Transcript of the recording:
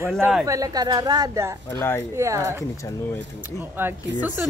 Walai. Peleka na rada. Walai. Yeah. Akinichanue tu. Okay. KFC. So.